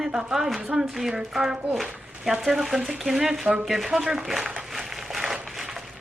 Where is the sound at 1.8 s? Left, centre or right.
Centre.